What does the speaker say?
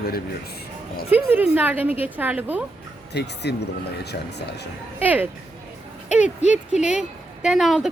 Verebiliyoruz. Tüm ürünlerde mi geçerli bu? Tekstil grubunda geçerli sadece. Evet. Evet, yetkiliden aldık.